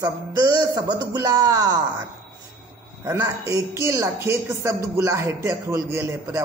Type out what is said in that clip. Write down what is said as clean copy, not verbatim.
शब्द गुला है ना, एके लखेक शब्द गुला हेठे अखरोल गेल है।